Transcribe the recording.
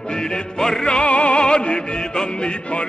Или творя невиданный полет.